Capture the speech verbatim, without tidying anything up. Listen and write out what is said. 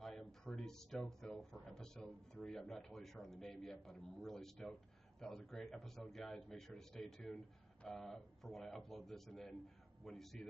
I am pretty stoked, though, for episode three. I'm not totally sure on the name yet, but I'm really stoked. That was a great episode, guys. Make sure to stay tuned uh, for when I upload this, and then when you see